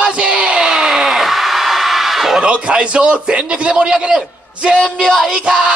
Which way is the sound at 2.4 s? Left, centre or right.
Centre.